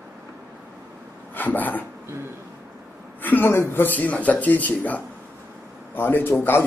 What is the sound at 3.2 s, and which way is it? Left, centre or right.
A man's voice, left.